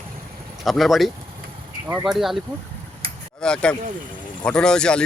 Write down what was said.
আপনার বাড়ি? আমার বাড়ি আলিপুর। দাদা, একটা ঘটনা হয়েছে।